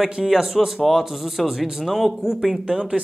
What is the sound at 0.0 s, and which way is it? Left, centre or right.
Speech, centre.